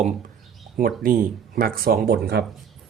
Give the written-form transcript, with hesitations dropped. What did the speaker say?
งวดนี้มักสองบนครับ